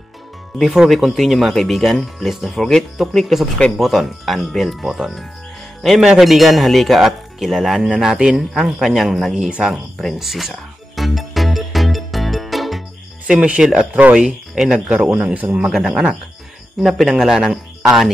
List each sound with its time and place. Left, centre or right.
0.6 s speech: centre
9.4 s speech: centre
10.1 s music: centre
13.3 s speech: right
14.1 s speech: centre
16.8 s speech: centre